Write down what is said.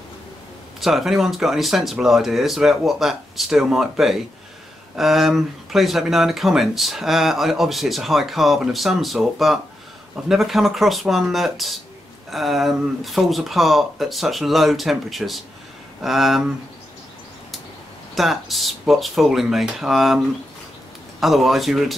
So if anyone's got any sensible ideas about what that steel might be, please let me know in the comments. Obviously it's a high carbon of some sort, but I've never come across one that falls apart at such low temperatures. That's what's fooling me. Otherwise you would